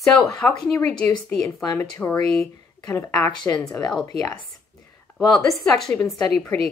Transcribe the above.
So how can you reduce the inflammatory kind of actions of LPS? Well, this has actually been studied pretty